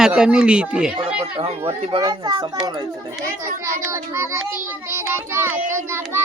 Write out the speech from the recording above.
हाताने लिहितीये. पटापट. हा, वरती बघायचं नाही, संपवून राहायचं नाही. 1 2 12 3 13 4 14.